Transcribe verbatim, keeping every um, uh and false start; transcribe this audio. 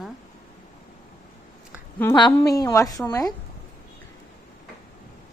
Mummy ওয়াশরুমে।